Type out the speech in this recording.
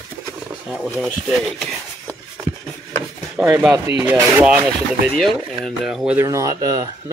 That was a mistake. Sorry about the rawness of the video and whether or not.